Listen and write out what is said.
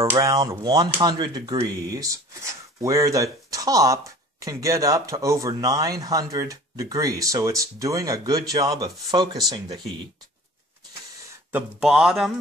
Around 100 degrees, where the top can get up to over 900 degrees. So it's doing a good job of focusing the heat. The bottom